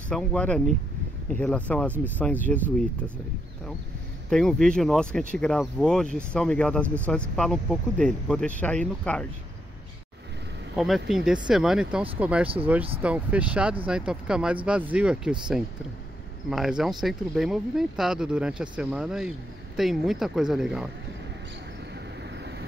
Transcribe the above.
Guarani em relação às missões jesuítas aí. Então, tem um vídeo nosso que a gente gravou de São Miguel das Missões que fala um pouco dele. Vou deixar aí no card. Como é fim de semana, então os comércios hoje estão fechados, né? Então fica mais vazio aqui o centro. Mas é um centro bem movimentado durante a semana e tem muita coisa legal aqui.